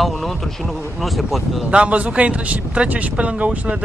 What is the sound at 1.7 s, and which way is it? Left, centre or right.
Speech, centre.